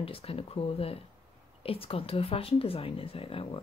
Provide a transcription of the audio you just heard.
Just kind of cool that it's gone to a fashion designer. Like that.